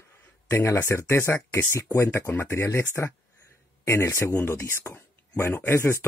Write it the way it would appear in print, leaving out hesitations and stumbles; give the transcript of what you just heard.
Tengan la certeza que sí cuenta con material extra en el segundo disco. Bueno, eso es todo.